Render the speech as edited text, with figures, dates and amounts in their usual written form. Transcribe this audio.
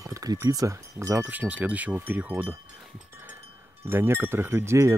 Подкрепиться к завтрашнему следующему переходу. Для некоторых людей.